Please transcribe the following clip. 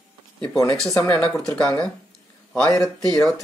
இப்போ நெக்ஸ்ட் சம்ல என்ன கொடுத்துருக்காங்க? 1020.